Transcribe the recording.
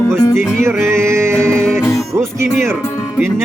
Костіміри. Руський мір, він не